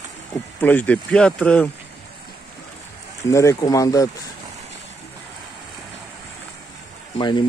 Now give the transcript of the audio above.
Cu plăci de piatră, nerecomandat mai nimic.